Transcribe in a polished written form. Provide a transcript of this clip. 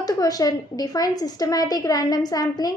Fourth question, define systematic random sampling.